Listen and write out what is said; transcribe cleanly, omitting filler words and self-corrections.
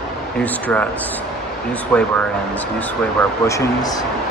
New struts, new sway bar ends, new sway bar bushings.